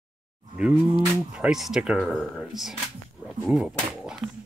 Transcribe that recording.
New price stickers. Removable.